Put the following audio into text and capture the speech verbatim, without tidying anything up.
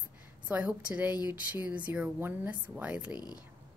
So I hope today you choose your oneness wisely.